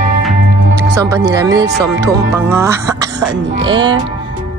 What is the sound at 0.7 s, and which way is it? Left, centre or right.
Music, centre.